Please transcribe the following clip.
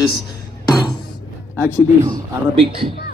Actually Arabic.